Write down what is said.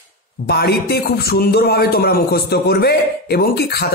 বাড়িতে খুব সুন্দরভাবে তোমরা মুখস্থ করবে এবং কি খাতা।